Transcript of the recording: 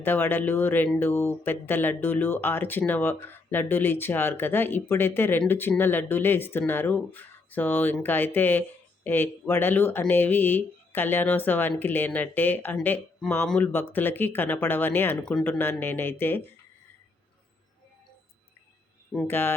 వడలు, 2 పెద్ద లడ్డూలు, 6 చిన్న లడ్డూలు ఇచ్చేవారు కదా. ఇప్పుడైతే 2 చిన్న లడ్డూలే ఇస్తున్నారు. సో ఇంకా అయితే వడలు అనేవి కళ్యాణోత్సవానికి లేనట్టే, అంటే మామూలు భక్తులకి కనపడవని అనుకుంటున్నాను నేనైతే. ఇంకా.